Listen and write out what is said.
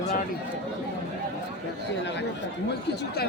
কিছু।